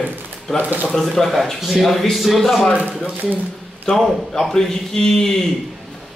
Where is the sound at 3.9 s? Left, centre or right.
Left.